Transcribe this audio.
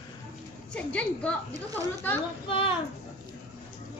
Sa dyan, go. Di ko kaulot ah. Wala pa.